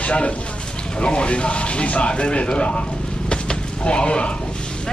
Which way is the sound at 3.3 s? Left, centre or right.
Left.